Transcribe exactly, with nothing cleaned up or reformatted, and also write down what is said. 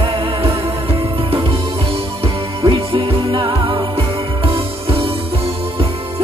Reaching out.